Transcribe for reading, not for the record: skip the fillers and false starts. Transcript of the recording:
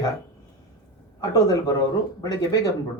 ಆಟೋದಲ್ಲಿ ಬರೋರು ಬೆಳಗ್ಗೆ ಬೇಗ ಬಂದ್ಬಿಡೋರು.